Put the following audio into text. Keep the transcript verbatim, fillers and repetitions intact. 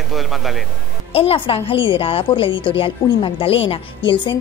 Del Magdalena. En la franja liderada por la editorial Unimagdalena y el Centro